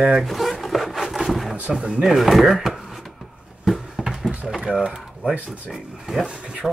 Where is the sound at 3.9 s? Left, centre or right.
Centre.